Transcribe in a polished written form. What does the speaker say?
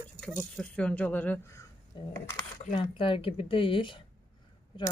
Çünkü bu süs yoncaları sukulentler gibi değil.